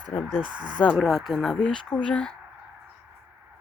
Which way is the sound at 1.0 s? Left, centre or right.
Centre.